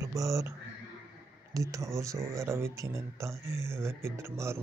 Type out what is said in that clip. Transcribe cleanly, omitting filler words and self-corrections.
دربار جتھاں عرس وغیرہ وی تھیندن، تاں اے وی دربار۔